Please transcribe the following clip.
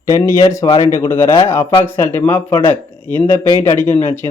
10 years warranty கொடுக்குற அப்பாக்ஸ் Ultima product. இந்த paint அடிக்கணும்னு நினச்சி.